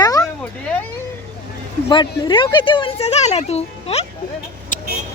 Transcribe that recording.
But रेव, किती उंच झाला तू, हा?